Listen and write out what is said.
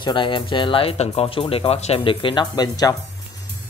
Sau đây em sẽ lấy từng con xuống để các bác xem được cái nóc bên trong.